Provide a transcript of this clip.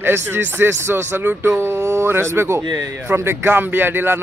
SG says so. Saluto, respecto. Yeah. From the Gambia, the land.